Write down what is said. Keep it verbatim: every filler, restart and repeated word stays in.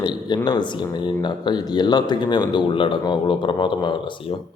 என்ன வசியமைனாக்கா இது எல்லாத்துக்குமே வந்து உள்ளடங்கும், அவ்வளோ பிரமாதமாக வேலை செய்யும்.